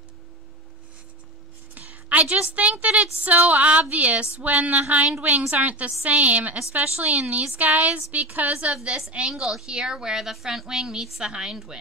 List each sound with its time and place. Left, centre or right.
1.8 s a woman's voice: right
9.3 s a woman's voice: centre